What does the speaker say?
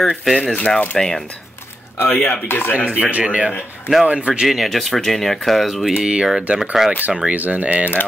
Finn is now banned. Oh, yeah, because it has the N-word in it. No, in Virginia, just Virginia, because we are Democratic for some reason, and now